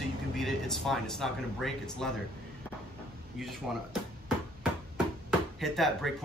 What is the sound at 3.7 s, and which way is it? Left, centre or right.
Speech, centre.